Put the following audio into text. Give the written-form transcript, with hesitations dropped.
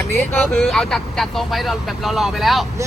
อันนี้ก็คือเอาจัดทรงไปแบบหล่อๆไปแล้ว